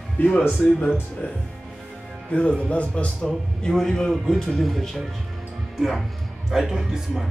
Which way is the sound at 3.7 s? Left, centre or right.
Centre.